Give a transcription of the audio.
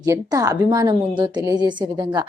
ఎంత అభిమానం ఉందో తెలియజేసే విధంగా.